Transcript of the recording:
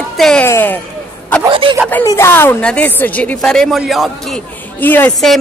A poco di capelli down, adesso ci rifaremo gli occhi io e Sam.